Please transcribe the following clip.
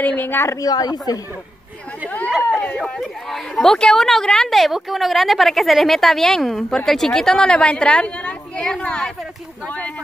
Bien arriba, dice. Busque uno grande para que se les meta bien, porque el chiquito no le va a entrar.